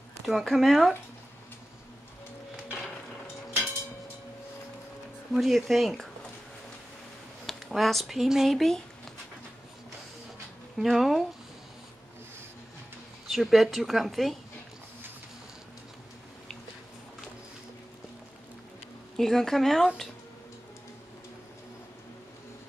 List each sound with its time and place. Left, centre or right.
0.3 s a woman's voice: centre
5.3 s a woman's voice: centre
7.4 s speech: centre
10.8 s a woman's voice: centre
13.3 s a woman's voice: centre
19.1 s a woman's voice: centre